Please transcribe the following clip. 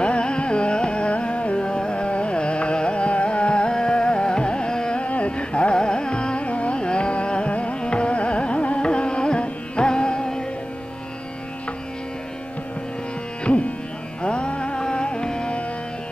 (no speech)